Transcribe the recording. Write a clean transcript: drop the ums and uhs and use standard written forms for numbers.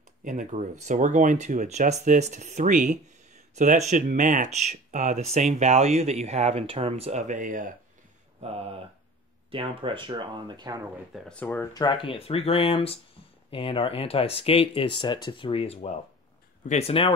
in the groove. So we're going to adjust this to 3. So that should match the same value that you have in terms of a down pressure on the counterweight there. So we're tracking at 3 grams, and our anti-skate is set to 3 as well. Okay, so now we're